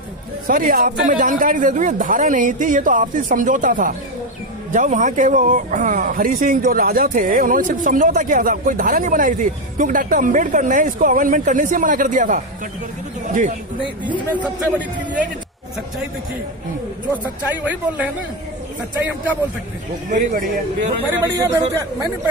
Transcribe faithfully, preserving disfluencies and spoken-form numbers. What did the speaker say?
Sir, ये आपको मैं जानकारी दे दूं, ये धारा नहीं थी, ये तो आपसी समझौता था। जब वहाँ के वो हरि सिंह जो राजा थे, उन्होंने सिर्फ समझौता किया था, कोई धारा नहीं बनाई थी, क्योंकि डॉक्टर अम्बेडकर ने इसको अमेंडमेंट करने से मना कर दिया था। जी नहीं, इसमें सबसे बड़ी चीज ये है कि सच्चाई देखिए, जो सच्चाई वही बोल रहे हैं ना, सच्चाई हम क्या बोल सकते हैं? भुखमरी बढ़ी है, भुखमरी बढ़ी है, बेरोजगार। मैंने।